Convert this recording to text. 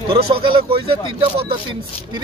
তোরা সকালে কই যে তিনটা পদ্মা তিন।